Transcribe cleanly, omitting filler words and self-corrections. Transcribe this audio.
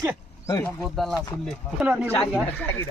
గొద్దాల.